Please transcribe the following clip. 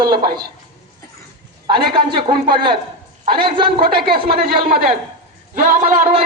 बदललं पाहिजे. अनेकांचे खून पडलेत, अनेक जण खोट्या केसमध्ये जेलमध्ये आहेत. जो आम्हाला अडवायचा.